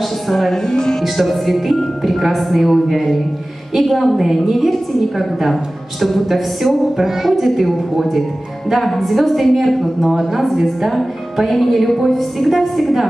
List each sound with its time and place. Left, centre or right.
0.3 s a woman's voice: centre
0.6 s music: centre
1.0 s a woman's voice: centre